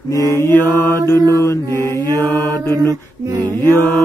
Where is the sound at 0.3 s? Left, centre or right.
Left.